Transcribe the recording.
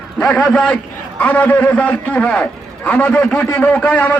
দেখা যায় আমাদের রেজাল্ট কি হয়। আমাদের দুটি নৌকায় আমাদের।